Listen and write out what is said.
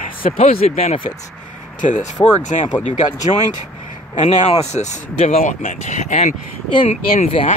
Supposed benefits to this. For example, you've got joint analysis development, and in that